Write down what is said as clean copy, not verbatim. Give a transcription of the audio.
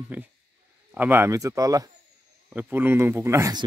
अब हामी चाहिँ तल पुलुङदुङ पुग्न आँटेको छौँ।